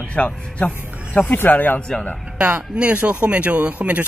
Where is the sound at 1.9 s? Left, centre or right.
Left.